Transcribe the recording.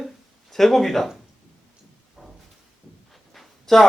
제곱이다. 자,